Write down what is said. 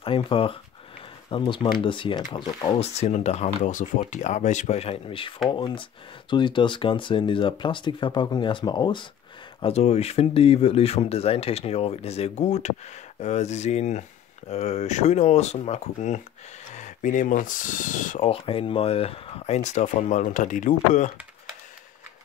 Einfach. Dann muss man das hier einfach so rausziehen und da haben wir auch sofort die Arbeitsspeicher eigentlich vor uns. So sieht das Ganze in dieser Plastikverpackung erstmal aus. Also ich finde die wirklich vom Designtechnisch auch wirklich sehr gut. Sie sehen schön aus und mal gucken. Wir nehmen uns auch einmal eins davon mal unter die Lupe.